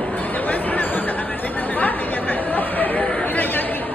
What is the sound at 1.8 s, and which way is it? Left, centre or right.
Chatter, left.